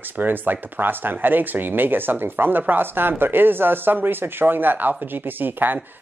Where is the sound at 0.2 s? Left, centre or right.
Right.